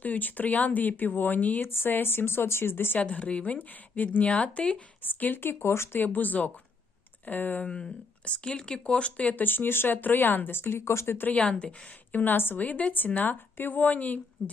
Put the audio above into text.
Троянди і півонії – це 760 гривень, відняти, скільки коштує бузок. Скільки коштує, точніше, троянди, скільки коштує троянди. І в нас вийде ціна півоній.